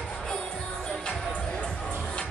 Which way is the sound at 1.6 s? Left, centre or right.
Left.